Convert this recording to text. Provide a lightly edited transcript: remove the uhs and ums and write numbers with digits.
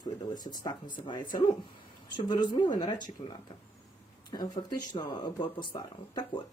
Видалися, це так називається. Ну, щоб ви розуміли, нарадча кімната. Фактично по-старому. Так от.